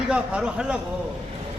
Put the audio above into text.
우리가 바로 하려고.